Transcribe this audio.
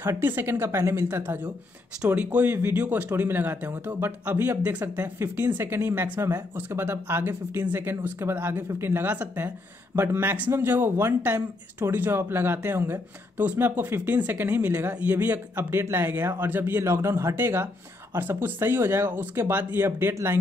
30 second का पहले मिलता था जो स्टोरी, कोई भी वीडियो को स्टोरी में लगाते होंगे तो, बट अभी आप देख सकते हैं 15 सेकेंड ही मैक्सिमम है। उसके बाद आप आगे 15 सेकेंड, उसके बाद आगे 15 लगा सकते हैं, बट मैक्सिमम जो है वो one time story जो आप लगाते होंगे तो उसमें आपको 15 सेकेंड ही मिलेगा। ये भी एक अपडेट लाया गया और जब ये लॉकडाउन हटेगा और सब कुछ सही हो जाएगा उसके बाद ये अपडेट लाएंगे।